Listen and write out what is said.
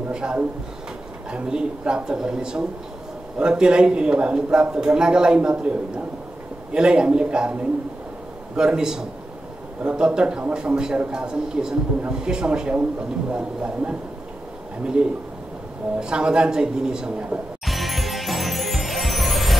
भरोसाहरू हामीले प्राप्त गर्नेछौँ र त्यसलाई फेरि अब हामीले प्राप्त गर्नका लागि मात्रै होइन, यसलाई हामीले कार्यान्वयन गर्नेछौँ र तत्त ठाउँमा समस्याहरू कहाँ छन्, के छन्, कुन ठाउँमा के समस्या हुन् भन्ने कुराहरूको बारेमा हामीले समाधान चाहिँ दिनेछौँ यहाँबाट।